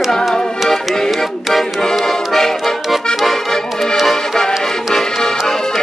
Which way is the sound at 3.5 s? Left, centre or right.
Centre.